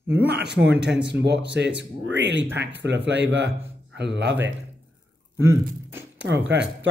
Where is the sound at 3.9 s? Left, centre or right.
Right.